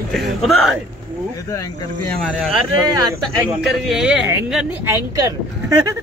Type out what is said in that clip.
ये तो एंकर भी है हमारे। अरे आता एंकर भी है, ये हैंगर नहीं एंकर।